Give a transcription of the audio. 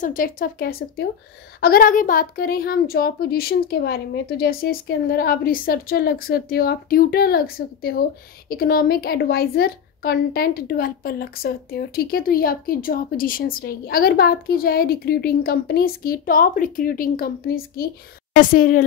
Subjects आप कह सकते हो। अगर आगे बात करें हम जॉब पोजीशन के बारे में, तो जैसे इसके अंदर आप रिसर्चर लग सकते हो, आप ट्यूटर लग सकते हो, economic adviser, content developer लग सकते हो, ठीक है। तो ये आपकी जॉब पोजीशंस रहेगी। अगर बात की जाए रिक्रूटिंग कंपनीज़ की, top recruiting companies की, जैसे।